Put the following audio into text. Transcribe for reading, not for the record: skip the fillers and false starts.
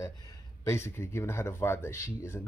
Basically giving her the vibe that she isn't.